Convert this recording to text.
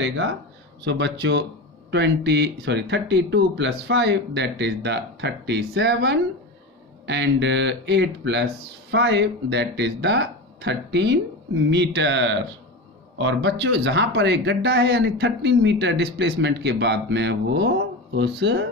करेगा। सो बच्चों 32 plus 5 that is the 37 and 8 plus 5 that is the 13 meter। और बच्चों जहां पर एक गड्ढा है यानी 13 मीटर डिस्प्लेसमेंट के बाद में वो उस